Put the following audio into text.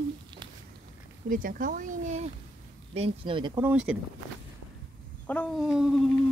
グレちゃんかわいいね。ベンチの上でコロンしてるの。コロン。